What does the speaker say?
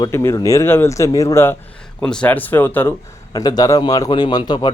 కాబట్టి మీరు నేరుగా వెళ్తే మీరు కూడా కొంత సాటిస్ఫై అవుతారు. అంటే ధర మాడుకొని మనతో పాటు.